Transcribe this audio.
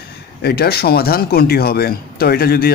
এটার সমাধান কোনটি হবে? তো এটা যদি